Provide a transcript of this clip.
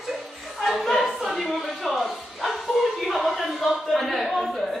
I love Sonny with a Chance. I told you how much I loved I know.